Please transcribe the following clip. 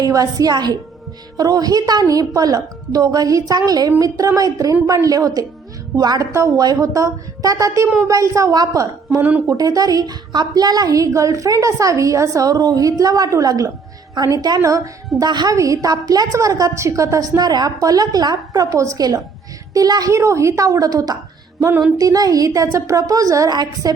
रहिवासी आहे. रोहित आणि पलक दोघंही चांगले मित्रमैत्रीण बनले होते. वाढतं वय होतं, त्यात अति मोबाईलचा वापर, म्हणून कुठेतरी आपल्यालाही गर्लफ्रेंड असावी असं रोहितला वाटू लागलं आणि त्यानं 10वीत आपल्याच वर्गात शिकत असणाऱ्या पलकला प्रपोज केलं. तिलाही रोहित आवडत होता, म्हणून तिनंही त्याचं प्रपोजल ॲक्सेप्ट.